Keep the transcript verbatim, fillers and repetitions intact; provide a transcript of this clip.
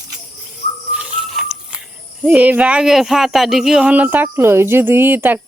এই বাঘে ফাতা দিকি ওখানে থাকলো, যদি থাকতো।